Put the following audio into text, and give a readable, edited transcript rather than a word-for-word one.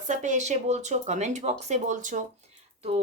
হোয়াটসঅ্যাপে এসে বলছো, কমেন্ট বক্সে বলছো। তো।